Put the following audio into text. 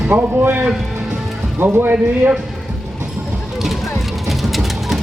Ковбої двір.